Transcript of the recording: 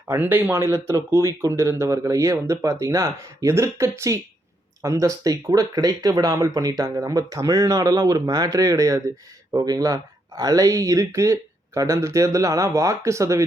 அண்டை மாநிலத்தில் கூவிக்கொண்டிருந்தவர்களையே வந்து பார்த்தீங்கன்னா எதிர்க்கட்சி அந்தஸ்தை கூட கிடைக்க விடாமல் பண்ணிட்டாங்க. நம்ம தமிழ்நாடெல்லாம் ஒரு மேட்ரே கிடையாது. ஓகேங்களா? அலை இருக்கு கடந்த தேர்தலில், ஆனால் வாக்கு சதவீதம்.